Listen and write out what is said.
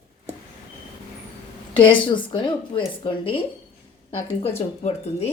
Taste చూసుకొని ఉప్పు వేసుకోండి. నాకు ఇంకొంచెం ఉప్పు పడుతుంది.